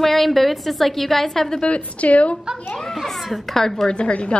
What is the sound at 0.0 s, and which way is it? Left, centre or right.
A woman's voice, centre.